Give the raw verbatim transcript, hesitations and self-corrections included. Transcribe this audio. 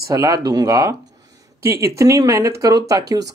सलाह दूंगा कि इतनी मेहनत करो ताकि उस।